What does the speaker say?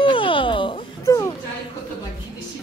ちっちゃい言葉気にし。